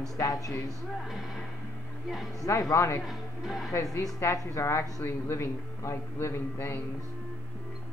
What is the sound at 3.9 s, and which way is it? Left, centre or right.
A man's voice, left.